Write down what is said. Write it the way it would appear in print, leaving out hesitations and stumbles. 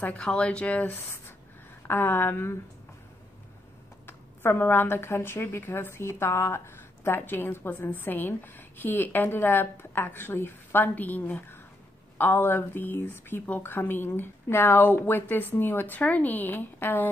Psychologists from around the country because he thought that James was insane. He ended up actually funding all of these people coming. Now, with this new attorney